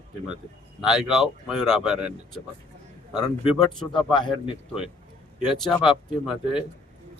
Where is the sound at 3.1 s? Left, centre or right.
Centre.